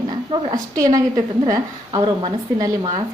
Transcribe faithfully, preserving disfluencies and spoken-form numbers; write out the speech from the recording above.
ನೋಡ್ರಿ, ಅಷ್ಟು ಏನಾಗಿರ್ತೈತೆ ಅಂದ್ರೆ ಅವರ ಮನಸ್ಸಿನಲ್ಲಿ ಮಾನಸಿಕ.